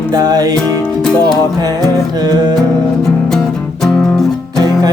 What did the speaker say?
ใด ก็แพ้เธอ ใคร